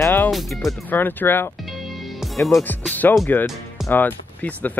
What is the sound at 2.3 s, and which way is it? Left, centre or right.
Speech, centre.